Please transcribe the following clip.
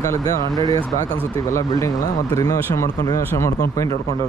ಕಾಲದ್ದೇ 100 years back ಅನ್ಸುತ್ತೆ ಇವೆಲ್ಲ ಬಿಲ್ಡಿಂಗ್ನ. ಮತ್ತು ರಿನೋವೇಷನ್ ಮಾಡ್ಕೊಂಡು ಪೇಂಟ್ ಹೊಡ್ಕೊಂಡಿರೋ.